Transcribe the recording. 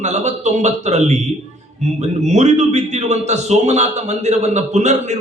49ರಲ್ಲಿ ಮುರಿದು ಬಿದ್ದಿರುವಂತ ಸೋಮನಾಥ ಮಂದಿರವನ್ನ ಪುನರ್.